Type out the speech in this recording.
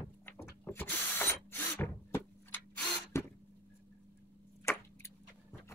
(no speech)